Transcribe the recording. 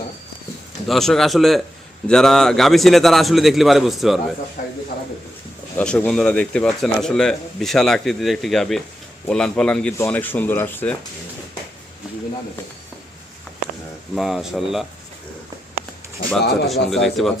দর্শক আসলে যারা গাভী চিনে তারা আসলে দেখলে পারে বুঝতে পারবে। দর্শক বন্ধুরা দেখতে পাচ্ছেন আসলে বিশাল আকৃতির একটি গাভী, ওলান পালান কিন্তু অনেক সুন্দর আসছে মাশাআল্লাহ। বাচ্চাটার সঙ্গে দেখতে পাচ্ছেন।